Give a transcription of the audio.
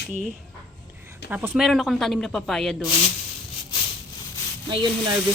Tapos meron akong tanim na papaya doon. Ngayon, hinarvest.